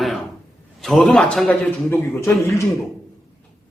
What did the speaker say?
저도 마찬가지로 중독이고, 전 일중독.